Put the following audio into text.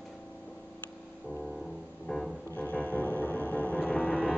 (no speech)